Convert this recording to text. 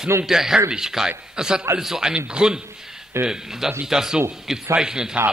Der Herrlichkeit. Das hat alles so einen Grund, dass ich das so gezeichnet habe.